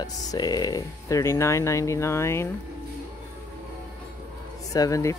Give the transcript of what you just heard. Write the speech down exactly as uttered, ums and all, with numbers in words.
Let's see, thirty-nine ninety-nine, seventy.